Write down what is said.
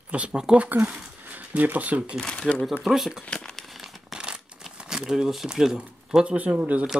Распаковка. Две посылки. Первый — это тросик для велосипеда. 28 рублей заказал.